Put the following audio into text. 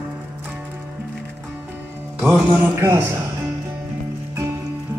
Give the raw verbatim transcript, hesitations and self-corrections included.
Tornano a casa.